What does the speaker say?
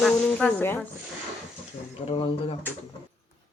बनवून घेऊया. जरा रंग दाखवतो.